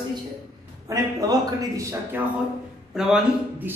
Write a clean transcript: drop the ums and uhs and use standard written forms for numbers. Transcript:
છે. અને પ્રવાહ ખંડની દિશા ક્યાં હોય? પ્રવાહની દિશા.